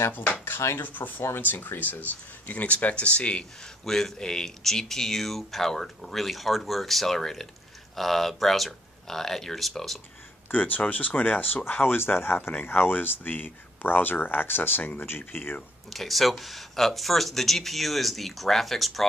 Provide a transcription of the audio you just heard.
Example, the kind of performance increases you can expect to see with a GPU-powered, or really hardware-accelerated browser at your disposal. Good. So I was just going to ask, so how is that happening? How is the browser accessing the GPU? Okay, so first, the GPU is the graphics